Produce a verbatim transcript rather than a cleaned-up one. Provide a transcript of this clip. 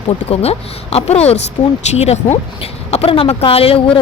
போட்டுக்கோங்க. அப்புறம் ஒரு ஸ்பூன் சீரகம். அப்புறம் நம்ம காலையில் ஊற.